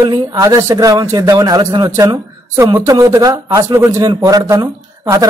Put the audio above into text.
ఆదర్శ గ్రామం చేద్దామని ఆలోచన వచ్చాను. సో మొట్టమొదటిగా హాస్పిటల్ గురించి నేను పోరాడతాను. ఆ తర్వాత.